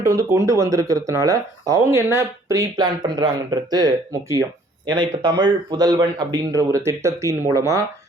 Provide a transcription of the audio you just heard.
வந்து கொண்டு வந்திருக்கிறதுனால அவங்க என்ன ப்ரீ பிளான் பண்ணுறாங்கன்றது முக்கியம். ஏன்னா இப்போ தமிழ் புதல்வன் அப்படின்ற ஒரு திட்டத்தின் மூலமாக